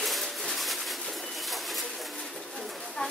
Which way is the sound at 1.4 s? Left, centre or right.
Centre.